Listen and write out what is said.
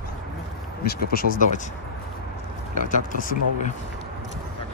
Мишка пошел сдавать. Блядь, актросы новые.